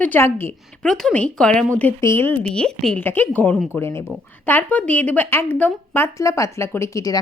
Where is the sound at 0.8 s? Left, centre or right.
Centre.